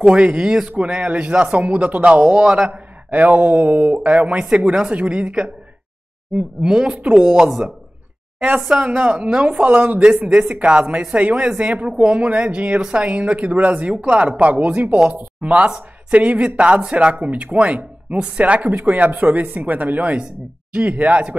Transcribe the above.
Correr risco, né? A legislação muda toda hora, é uma insegurança jurídica monstruosa. Essa, não falando desse caso, mas isso aí é um exemplo como, né, dinheiro saindo aqui do Brasil, claro, pagou os impostos, mas seria evitado, será, com o Bitcoin? Não, será que o Bitcoin ia absorver esses 50 milhões de reais,